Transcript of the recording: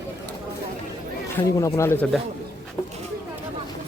आणि कोण आपण आलोय सध्या.